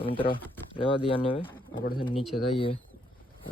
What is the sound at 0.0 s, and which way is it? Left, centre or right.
Speech, centre.